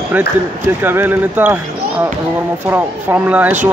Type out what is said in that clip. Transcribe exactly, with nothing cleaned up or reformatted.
Breiddin kikkaði vel inn í dag, að við vorum að fara framleiða eins og.